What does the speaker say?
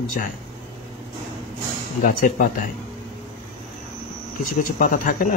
যায় গাছের পাতায়। কিছু কিছু পাতা থাকে না।